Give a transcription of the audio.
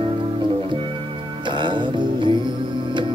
I believe.